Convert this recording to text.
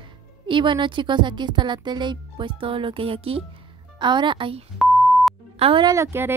Y bueno chicos, aquí está la tele y pues todo lo que hay aquí. Ahora lo que haré